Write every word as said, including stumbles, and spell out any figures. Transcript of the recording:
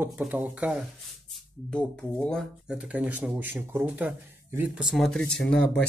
От потолка до пола. Это, конечно, очень круто. Вид, посмотрите на бассейн.